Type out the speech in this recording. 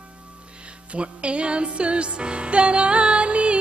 For answers that I need.